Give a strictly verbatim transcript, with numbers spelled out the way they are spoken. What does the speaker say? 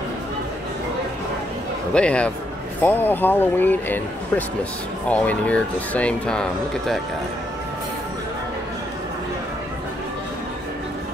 So they have fall, Halloween, and Christmas all in here at the same time. Look at that guy.